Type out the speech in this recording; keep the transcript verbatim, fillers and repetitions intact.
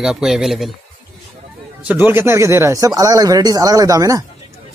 आपको अवेलेबल। सो डोल कितना करके दे रहा है? सब अलग अलग वेराइटीज, अलग अलग दाम है ना?